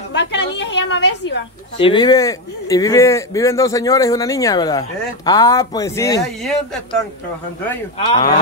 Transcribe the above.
Va que la niña se llama Bessie, va. Y viven dos señores y una niña, ¿verdad? ¿Eh? Ah, pues sí. Y ahí donde están trabajando ellos. Ah.